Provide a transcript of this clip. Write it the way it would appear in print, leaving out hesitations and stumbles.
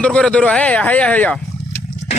সুন্দর করে ধরো। হ্যাঁ হ্যাঁ হ্যাঁ।